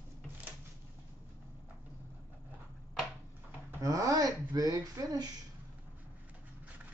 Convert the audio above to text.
All right, big finish.